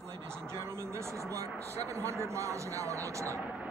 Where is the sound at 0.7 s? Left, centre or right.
Right.